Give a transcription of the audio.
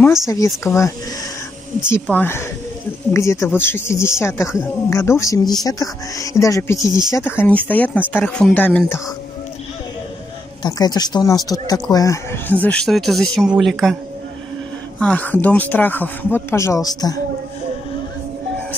Советского типа, где-то вот 60-х годов, 70-х и даже 50-х, они стоят на старых фундаментах. Так, это что у нас тут такое? За что это за символика? Ах, дом страхов. Вот, пожалуйста.